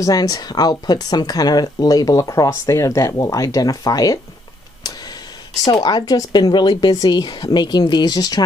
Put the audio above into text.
I'll put some kind of label across there that will identify it. So I've just been really busy making these, just trying.